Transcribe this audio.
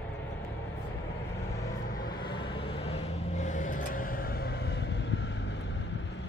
(no speech)